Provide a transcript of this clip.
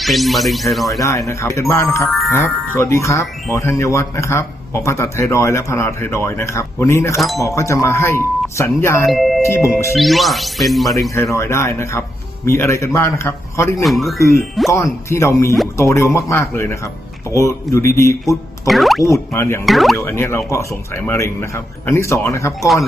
เป็นมะเร็งไทรอยด์ได้นะครับกันบ้างนะครับครับ สวัสดีครับ หมอธัญวัฒน์นะครับหมอผ่าตัดไทรอยด์และพาราไทรอยด์นะครับ วันนี้นะครับหมอก็จะมาให้สัญญาณที่บ่งชี้ว่าเป็นมะเร็งไทรอยด์ได้นะครับ มีอะไรกันบ้างนะครับ ข้อที่หนึ่งก็คือก้อนที่เรามีอยู่โตเร็วมากๆเลยนะครับ โตอยู่ดีๆปุ๊บโตปูดมาอย่างรวดเร็ว อันนี้เราก็สงสัยมะเร็งนะครับ อันที่สองนะครับก้อน